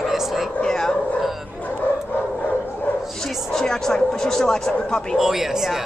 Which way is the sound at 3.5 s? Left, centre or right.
Centre.